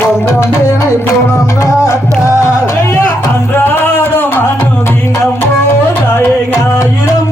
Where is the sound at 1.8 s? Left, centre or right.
Left.